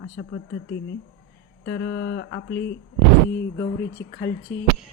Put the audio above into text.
अशा पद्धतीने. तर आपली जी गौरीची खालची.